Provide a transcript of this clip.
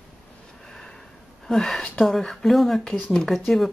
Старых пленок есть негативы.